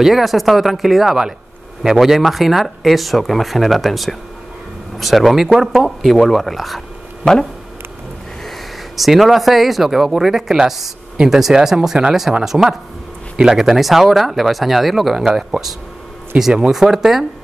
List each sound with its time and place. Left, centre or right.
0.0 s speech: centre
7.2 s speech: centre
8.5 s speech: centre